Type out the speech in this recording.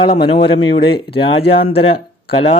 മനോരമയുടെ രാജ്യാന്തര കലാ.